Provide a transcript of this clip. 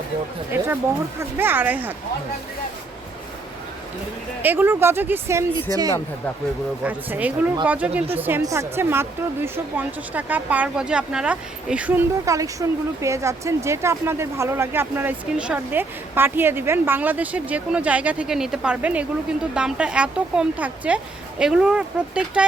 এটা বহর থাকবে 2.5 হাত। এগুলোর গজ কি সেম দিচ্ছেন? সেম দাম থাকবে আপু, এগুলোর গজ। আচ্ছা, এগুলোর গজও কিন্তু সেম থাকছে, মাত্র 250 টাকা পার গজে আপনারা এই সুন্দর কালেকশনগুলো পেয়ে যাচ্ছেন। যেটা আপনাদের ভালো লাগে আপনারা স্ক্রিনশট দিয়ে পাঠিয়ে দিবেন। বাংলাদেশের যে কোনো জায়গা থেকে নিতে পারবেন। এগুলো কিন্তু দামটা এত কম থাকছে, এগুলোর প্রত্যেকটাই।